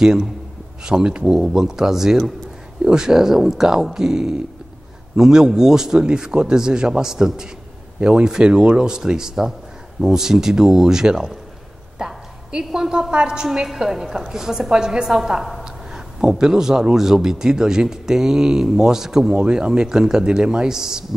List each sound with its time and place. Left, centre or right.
0.0 s a man's voice: centre
13.5 s a woman's voice: centre
19.3 s a man's voice: centre